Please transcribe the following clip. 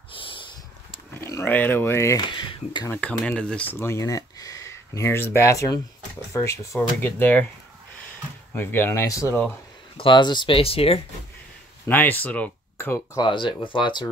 And right away, we kind of come into this little unit. And here's the bathroom. But first, before we get there, we've got a nice little closet space here. Nice little coat closet with lots of